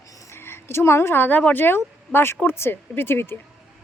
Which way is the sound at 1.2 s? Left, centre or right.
Left.